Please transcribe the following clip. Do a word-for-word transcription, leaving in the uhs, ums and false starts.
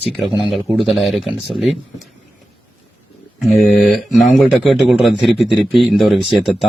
யோசிக்கிற குணங்கள் கூடுதலாக இருக்குன்னு சொல்லி. அஹ் நான் உங்கள்கிட்ட கேட்டுக்கொள்றது திருப்பி திருப்பி இந்த ஒரு விஷயத்தை தான்.